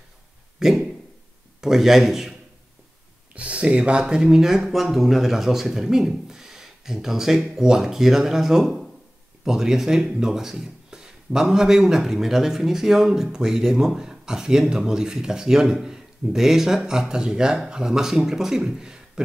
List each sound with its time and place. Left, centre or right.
0.6 s a sound: centre
1.6 s speech: centre
3.3 s speech: right